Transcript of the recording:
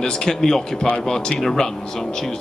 Has kept me occupied while Tina runs on Tuesday.